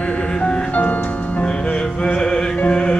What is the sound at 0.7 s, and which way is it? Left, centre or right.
Music, left.